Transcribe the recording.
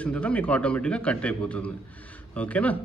తర్వాత మీకు ఆటోమేటిక్గా కట్ అయిపోతుంది. ఓకేనా?